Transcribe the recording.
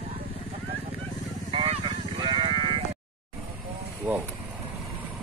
Wow.